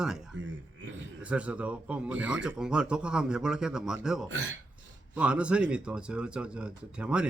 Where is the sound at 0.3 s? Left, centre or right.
Right.